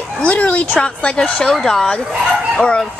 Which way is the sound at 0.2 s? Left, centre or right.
Left.